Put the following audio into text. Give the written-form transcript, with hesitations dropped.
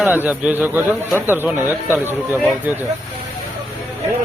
છે, આપ જોઈ શકો છો, 1741 રૂપિયા ભાવ થયો છે.